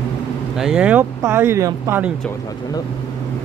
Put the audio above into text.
来也有810809条线路。